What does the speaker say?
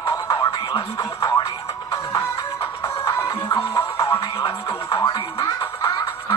Barbie, let's go party. Come on, Barbie, let's go party.